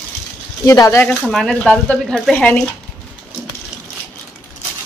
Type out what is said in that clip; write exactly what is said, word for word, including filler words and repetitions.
ये दादा का सामान है, तो दादा तो अभी घर पे है नहीं।